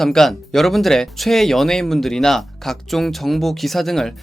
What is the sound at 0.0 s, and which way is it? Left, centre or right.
Speech, centre.